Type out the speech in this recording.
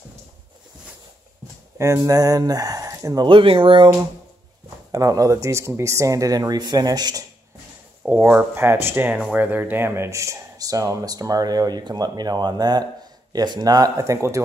And then in the living room, I don't know that these can be sanded and refinished or patched in where they're damaged. So, Mr. Mardio, you can let me know on that. If not, I think we'll do